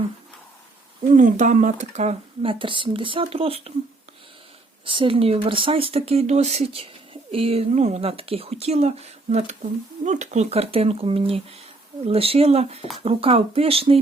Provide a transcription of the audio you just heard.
Ну, дама така 1,70 м ростом. Сильний оверсайз такий досить. І, ну, вона такий хотіла, вона таку, ну, таку картинку мені лишила. Рукав пишний.